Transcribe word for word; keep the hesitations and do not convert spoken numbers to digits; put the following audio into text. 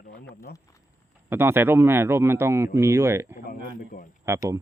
ร้อยหมดเนาะ เราต้องใส่ร่มนะร่มมันต้องมีด้วย ก็บังร่มไปก่อน ครับผม